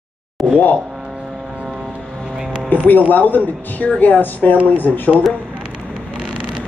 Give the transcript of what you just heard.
Wall. If we allow them to tear gas families and children,